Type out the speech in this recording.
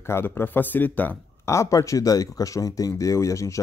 Para facilitar. A partir daí que o cachorro entendeu e a gente já